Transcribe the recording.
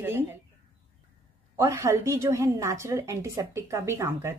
और हल्दी जो है नेचुरल एंटीसेप्टिक का भी काम करती है।